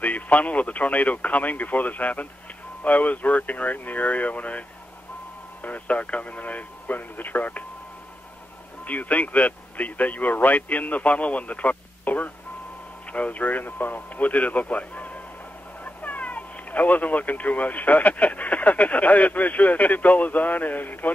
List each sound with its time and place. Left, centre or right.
0.0 s speech: left
8.8 s speech: left